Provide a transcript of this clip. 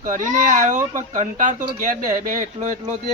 કરીને આવ્યો, પણ કંટાળ તો ઘેર બે બે એટલો એટલો તે.